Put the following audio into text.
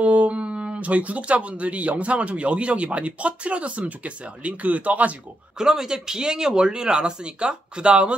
저희 구독자분들이 영상을 좀 여기저기 많이 퍼뜨려줬으면 좋겠어요. 링크 떠가지고. 그러면 이제 비행의 원리를 알았으니까 그 다음은